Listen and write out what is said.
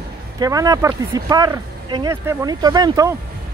Que van a participar en este bonito evento.